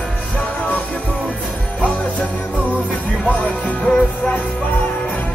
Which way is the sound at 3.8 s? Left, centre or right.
Centre.